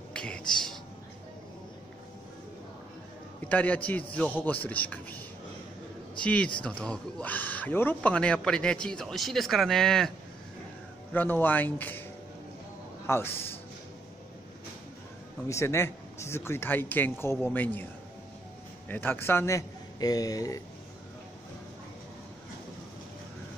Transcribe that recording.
ケージ。イタリアチーズを保護する仕組み。チーズの道具。うわ、ヨーロッパがね、やっぱりね、チーズ美味しいですからね。フラノワインハウス。お店ね、チーズ作り体験工房メニュー。たくさんね、